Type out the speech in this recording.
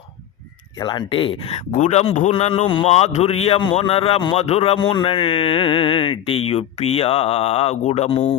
ఎలా అంటే గుడంభునను మాధుర్య మొనర మధురమునంటి యొప్పియా గుడము.